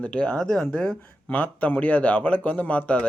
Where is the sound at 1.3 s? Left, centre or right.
Left.